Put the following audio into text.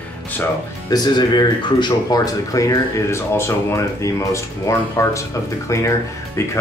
So this is a very crucial part to the cleaner. It is also one of the most worn parts of the cleaner because